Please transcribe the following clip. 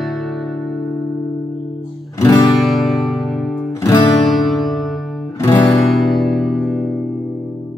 (no speech)